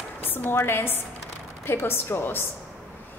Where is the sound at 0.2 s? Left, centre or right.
Left.